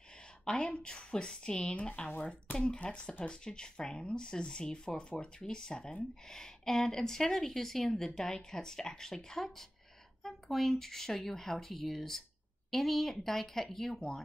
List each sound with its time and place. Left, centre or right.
0.5 s speech: centre